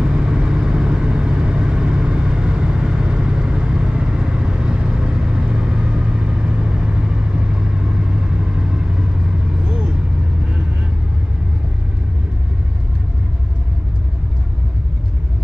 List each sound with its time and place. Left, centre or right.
0.0 s vehicle: centre
9.7 s vehicle: right